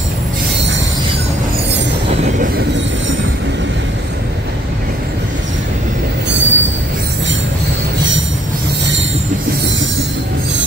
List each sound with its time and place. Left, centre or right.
2.4 s train: right
6.3 s train: right